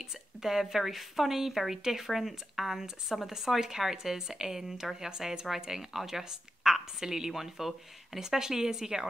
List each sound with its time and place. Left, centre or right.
0.0 s a woman's voice: centre
5.5 s a woman's voice: centre
8.2 s a woman's voice: centre